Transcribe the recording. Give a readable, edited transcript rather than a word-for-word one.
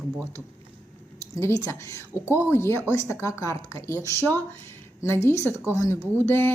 Роботу. Дивіться, у кого є ось така картка. І якщо, надіюся, такого не буде.